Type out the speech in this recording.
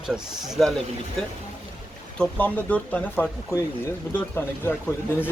Yapacağız sizlerle birlikte. Toplamda 4 tane farklı koya gideceğiz. Bu 4 tane güzel koyda denize